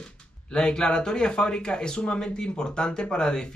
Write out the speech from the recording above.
La declaratoria de fábrica es sumamente importante para definir